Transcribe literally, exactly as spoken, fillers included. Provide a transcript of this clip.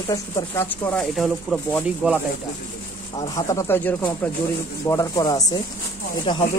সুতার কাজ করা, এটা হলো পুরো বডি গলাটা এটা। আর হাতা টাতায় যেরকম আপনার জরির বর্ডার করা আছে, এটা হবে।